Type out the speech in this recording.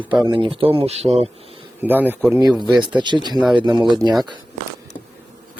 Впевнені в тому, що даних кормів вистачить навіть на молодняк.